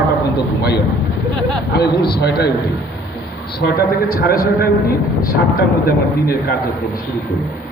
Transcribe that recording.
পর্যন্ত ঘুমাইও না। আমি ভোর 6টায় উঠি, 6টা থেকে 6:30টায় উঠি, 7টার মধ্যে আমার দিনের কার্যক্রম শুরু করি।